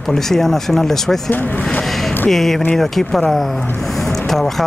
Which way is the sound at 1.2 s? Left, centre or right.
Left.